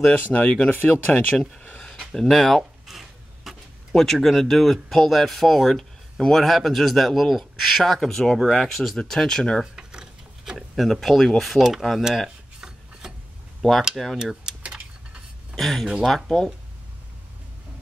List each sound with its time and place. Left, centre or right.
0.3 s speech: centre
0.7 s speech: left
2.1 s a sound: centre
4.0 s speech: centre
9.8 s gears: centre
10.8 s speech: centre
12.5 s filing: centre
13.6 s speech: centre
14.1 s speech: centre
15.5 s speech: centre